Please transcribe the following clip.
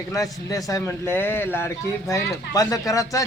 एकनाथ शिंदे साहेब म्हटले, लाडकी बहीण बंद करायचं.